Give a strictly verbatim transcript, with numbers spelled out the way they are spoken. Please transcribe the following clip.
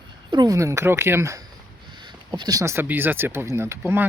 Równym krokiem. Optyczna stabilizacja powinna tu pomagać.